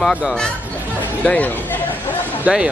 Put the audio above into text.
My God. Damn. Damn.